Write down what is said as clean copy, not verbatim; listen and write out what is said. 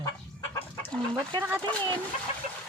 Ba't ka nakatingin?